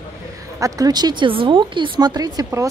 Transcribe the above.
Отключите звук и смотрите просто.